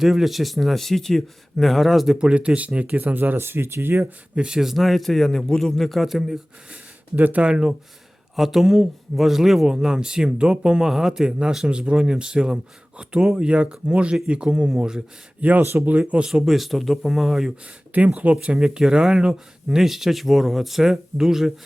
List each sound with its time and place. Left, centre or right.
0.0 s a man's voice: centre
2.1 s speech: centre
3.3 s speech: right
4.0 s a man's voice: centre
7.2 s speech: right
8.4 s a man's voice: centre
15.4 s speech: right
16.3 s a man's voice: centre
17.9 s speech: right; by 21.5 s centre